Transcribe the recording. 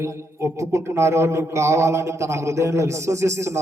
ఒప్పుకుంటున్నారో, నువ్వు కావాలని తన హృదయంలో విశ్వసిస్తున్నారో.